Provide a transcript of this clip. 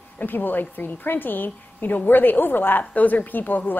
and people like 3D printing, you know, where they overlap, those are people who